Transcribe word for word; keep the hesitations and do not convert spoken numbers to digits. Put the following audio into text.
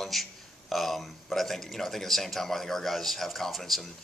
Um, but I think, you know, I think at the same time, I think our guys have confidence in.